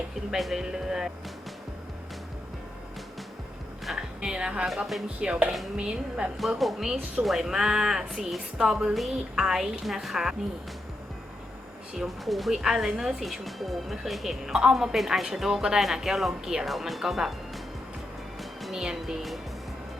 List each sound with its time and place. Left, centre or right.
0.3 s speech: centre
3.9 s a woman's voice: centre
6.6 s speech: centre
11.9 s speech: centre